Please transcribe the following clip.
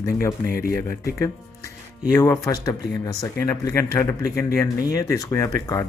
देंगे अपने एरिया का, ठीक है। ये हुआ फर्स्ट अप्लीकेंट का। Second applicant, third applicant ये नहीं है तो इसको यहाँ पे काट।